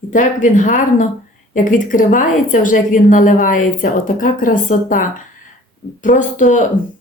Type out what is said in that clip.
І так він гарно, як відкривається, вже як він наливається, отака красота. Просто.